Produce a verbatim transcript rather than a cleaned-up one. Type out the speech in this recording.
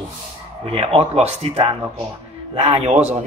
Ugye Atlasz Titánnak a lánya az a.